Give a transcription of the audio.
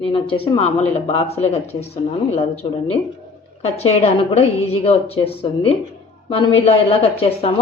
నేను వచ్చేసి మామూలు ఇలా బాక్స్లో కట్ చేస్తున్నాను. ఇలాగ చూడండి, కట్ చేయడానికి కూడా ఈజీగా వచ్చేస్తుంది. మనం ఇలా ఎలా కట్ చేస్తామో.